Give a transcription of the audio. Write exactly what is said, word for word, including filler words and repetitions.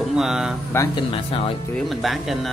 Cũng bán trên mạng xã hội, chủ yếu mình bán trên.